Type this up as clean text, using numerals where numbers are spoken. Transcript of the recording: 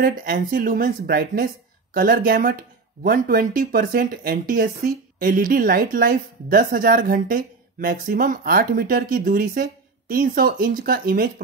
ANSI lumens brightness, colour gamut 120% NTSC, LED light life 10,000 घंटे, maximum 8 metre की दूरी से 300 इंच का इमेज।